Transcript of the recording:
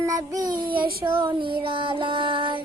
নবী এসো নিরালায়।